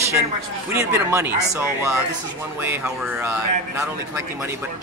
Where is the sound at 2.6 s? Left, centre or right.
Centre.